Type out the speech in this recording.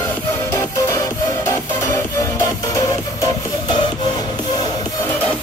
(no speech)